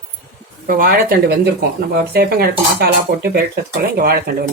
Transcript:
இப்போ வாழைத்தண்டு வெந்திருக்கும். நம்ம சேப்பங்கிழங்கு மசாலா போட்டு பெரட்டுறதுக்குள்ள இங்கே வாழைத்தண்டு.